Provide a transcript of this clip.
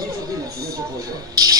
你做兵了，现在就好些。